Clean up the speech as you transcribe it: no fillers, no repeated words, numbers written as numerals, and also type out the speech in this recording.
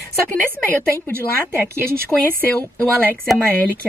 Só que nesse meio tempo, de lá até aqui, a gente conheceu o Alex e a Maeli, que